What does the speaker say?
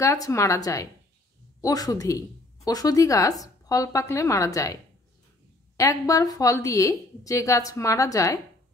গাছ মারা যায়? ওষুধি। ওষুধি গাছ ফল পাকলে মারা যায়। একবার ফল দিয়ে যে গাছ মারা যায়।